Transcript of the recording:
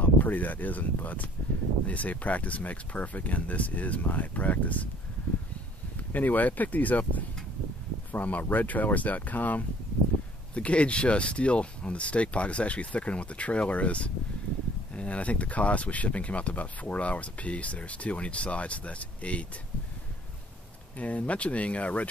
How pretty that isn't, but they say practice makes perfect, and this is my practice. Anyway, I picked these up from redtrailers.com. The gauge steel on the stake pocket is actually thicker than what the trailer is, and I think the cost with shipping came out to about $4 a piece. There's two on each side, so that's 8. And mentioning Red